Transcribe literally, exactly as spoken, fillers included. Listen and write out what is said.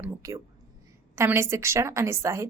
મૂક્યો. તેમણે શિક્ષણ અને સાહિત્ય.